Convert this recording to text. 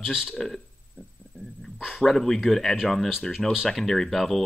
Just incredibly good edge on this. There's no secondary bevel.